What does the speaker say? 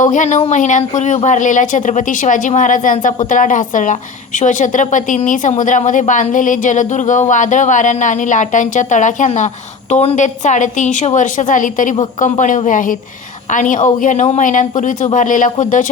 अवघ्या 9 महिन्यांपूर्वी उभारलेला छत्रपती शिवाजी महाराज यांचा पुतळा ढासळला. शिवछत्रपतींनी समुद्रामध्ये बांधलेले जलदुर्ग वादळ वाऱ्यांना आणि लाटांच्या तडाख्यांना तोंड देत 350 वर्ष झाली तरी भक्कमपणे उभे आहेत आणि अवघ्या 9 महिन्यांपूर्वीच उभारलेला खुद्द.